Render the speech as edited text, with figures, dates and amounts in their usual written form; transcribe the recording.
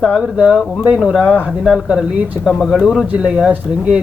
1914ರಲ್ಲಿ ಚಿಕ್ಕಮಗಳೂರು ಜಿಲ್ಲೆಯ ಶೃಂಗೇರಿ.